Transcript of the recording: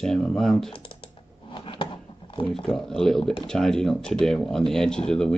Same amount. We've got a little bit of tidying up to do on the edges of the